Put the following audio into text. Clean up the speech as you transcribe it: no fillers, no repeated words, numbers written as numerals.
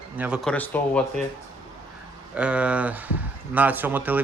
Використовувати на цьому телевізорі.